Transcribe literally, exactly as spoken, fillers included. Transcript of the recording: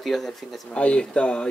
Del fin de semana. Ahí está.